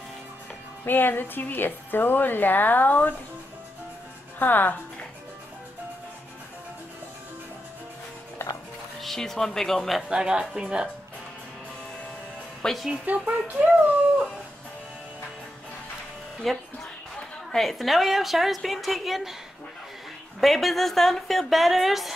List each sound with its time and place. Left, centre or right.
0.8 s speech: left
4.4 s speech: left
8.4 s music: left
9.0 s speech: centre
10.0 s speech: centre
12.6 s speech: centre
13.0 s speech: right
16.5 s a woman's voice: centre
20.3 s a woman's voice: centre